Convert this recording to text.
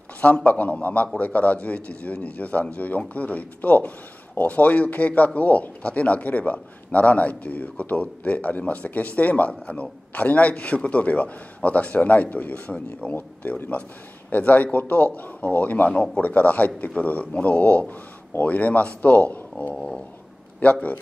3箱のままこれから11、12、13、14クールいくと、そういう計画を立てなければならないということでありまして、決して今足りないということでは私はないというふうに思っております。在庫と今のこれから入ってくるものを入れますと、約